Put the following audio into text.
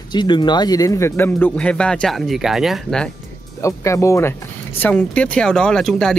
Chứ đừng nói gì đến việc đâm đụng hay va chạm gì cả nhá. Đấy, ốc cabo này. Xong tiếp theo đó là chúng ta.